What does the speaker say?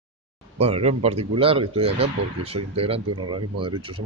Bueno, yo en particular estoy acá porque soy integrante de un organismo de derechos humanos.